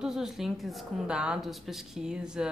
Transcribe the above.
Todos os links com dados, pesquisa,